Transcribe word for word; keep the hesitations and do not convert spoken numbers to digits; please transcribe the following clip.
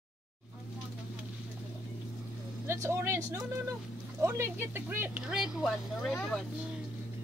I'm on the hunt for the big. That's orange. No, no, no. Only get the green, red one. The red one.